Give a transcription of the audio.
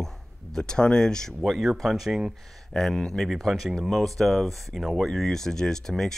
The tonnage, what you're punching and maybe punching the most of, you know, what your usage is, to make